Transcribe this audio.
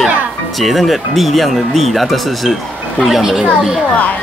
姐那个力量的力，然后这是不一样的那个力。